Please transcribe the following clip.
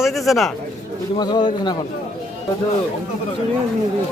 যাইতেছে না। পুঁটি মাছ পাওয়া যাইতেছে না এখন।